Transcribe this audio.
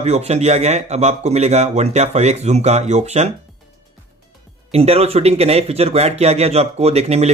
भी ऑप्शन दिया गया है। अब आपको मिलेगा one tap 5x zoom का ये option. Interval shooting के नए फीचर को ऐड किया गया जो आपको देखने मिलेगा।